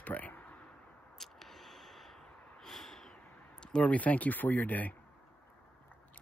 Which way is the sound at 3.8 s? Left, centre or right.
Left.